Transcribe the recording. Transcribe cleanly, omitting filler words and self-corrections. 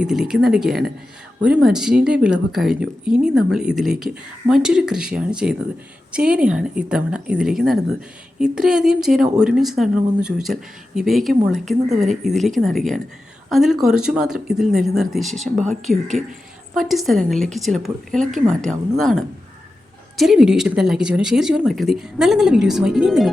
ഇതിലേക്ക് നടുകയാണ്. ഒരു മരച്ചീനിയുടെ വിളവ് കഴിഞ്ഞു. ഇനി നമ്മൾ ഇതിലേക്ക് മറ്റൊരു കൃഷിയാണ് ചെയ്യുന്നത്. ചേനയാണ് ഇത്തവണ ഇതിലേക്ക് നടുന്നത്. ഇത്രയധികം ചേന ഒരുമിച്ച് നടണമെന്ന് ചോദിച്ചാൽ ഇവയൊക്കെ മുളയ്ക്കുന്നത് വരെ ഇതിലേക്ക് നടുകയാണ്. അതിൽ കുറച്ച് മാത്രം ഇതിൽ നിലനിർത്തിയ ശേഷം ബാക്കിയൊക്കെ മറ്റ് സ്ഥലങ്ങളിലേക്ക് ചിലപ്പോൾ ഇളക്കി മാറ്റാവുന്നതാണ്. ചെറിയ വീഡിയോ ഇഷ്ടപ്പെട്ടാൽ ലൈക്ക് ചെയ്യാനും ഷെയർ ചെയ്യാനും മറക്കരുത്. നല്ല നല്ല വീഡിയോസുമായി ഇനിയും നിങ്ങൾ.